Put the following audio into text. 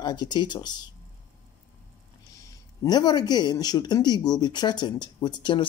Agitators. Never again should Ndigbo be threatened with genocide.